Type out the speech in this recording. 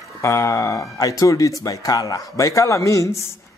I told you it's by color. By color means